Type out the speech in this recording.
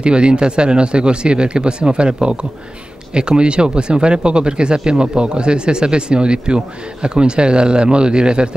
Di intasare le nostre corsie perché possiamo fare poco. E come dicevo, possiamo fare poco perché sappiamo poco. Se sapessimo di più, a cominciare dal modo di refertare.